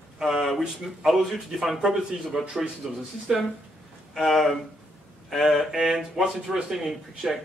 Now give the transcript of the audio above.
which allows you to define properties over traces of the system. And what's interesting in QuickCheck